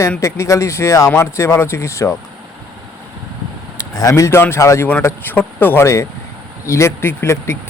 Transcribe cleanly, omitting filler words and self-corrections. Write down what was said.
Technically সে আমার চেয়ে ভালো চিকিৎসক। হ্যামিল্টন সারা জীবন একটা ছোট্ট ঘরে ইলেকট্রিক ফিলেকট্রিক।